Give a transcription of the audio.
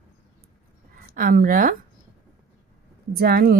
আমরা জানি।